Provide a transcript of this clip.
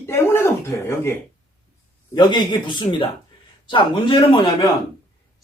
때문에가 붙어요. 여기에 이게 붙습니다. 자, 문제는 뭐냐면.